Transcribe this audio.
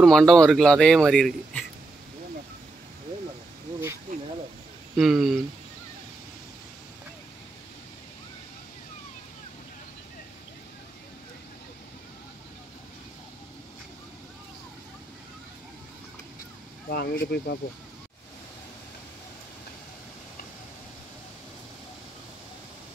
மண்டபம் இருக்குல்ல, அதே மாதிரி இருக்கு. ம். வா, அங்கிட்டு போய் பார்ப்போம்.